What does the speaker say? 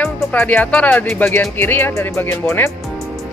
Untuk radiator ada di bagian kiri ya, dari bagian bonet.